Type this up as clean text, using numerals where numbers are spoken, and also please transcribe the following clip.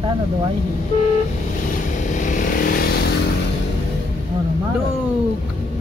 ना दवाई ही। और हमारा।